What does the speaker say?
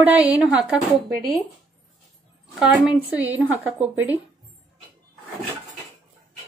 Soda ಏನು ಹಾಕಕ್ಕೆ ಹೋಗಬೇಡಿ, ಕಾಳುಮೆಣಸು ಏನು ಹಾಕಕ್ಕೆ ಹೋಗಬೇಡಿ.